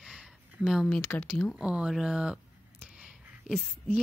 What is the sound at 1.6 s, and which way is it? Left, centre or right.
Mantra, centre.